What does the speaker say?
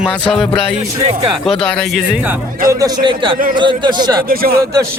মাছ হবে প্রায় কত, 2.5 কেজি। 1400 টাকা, 1400, 1400।